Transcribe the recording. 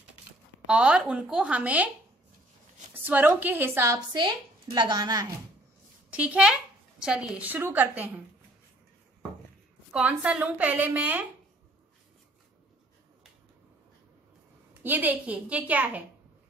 और उनको हमें स्वरों के हिसाब से लगाना है। ठीक है, चलिए शुरू करते हैं। कौन सा लूं पहले मैं? ये देखिए, ये क्या है?